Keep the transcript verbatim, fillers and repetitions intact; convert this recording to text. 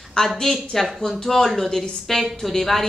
Addetti al controllo del rispetto dei vari